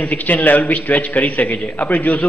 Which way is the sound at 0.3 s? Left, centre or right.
Left.